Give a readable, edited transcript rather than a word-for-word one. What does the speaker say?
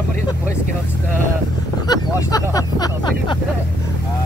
Somebody in the Boy Scouts washed it off. I was like, who did that?